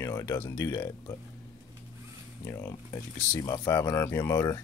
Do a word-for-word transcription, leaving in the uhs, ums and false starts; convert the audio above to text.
You know, it doesn't do that. But, you know, as you can see, my five hundred R P M motor.